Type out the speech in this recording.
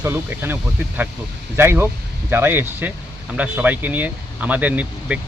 লোক এখানে উপস্থিত থাকতো। যাই হোক, যারাই এসছে আমরা সবাইকে নিয়ে আমাদের।